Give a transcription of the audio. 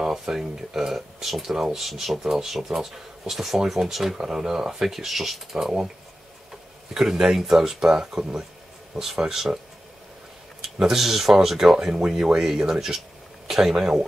Thing, something else, and something else, something else. What's the 512? I don't know. I think it's just that one. They could have named those better, couldn't they? Let's face it. Now this is as far as I got in WinUAE, and then it just came out.